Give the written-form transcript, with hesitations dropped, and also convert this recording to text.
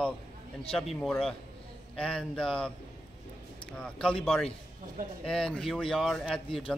And Chabimura and Kalibari. And here we are at the